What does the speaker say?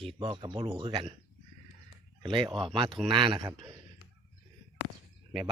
ฉีดบ่กับบ่รู้คือกัน ก็เลยออกมาทงหน้านะครับ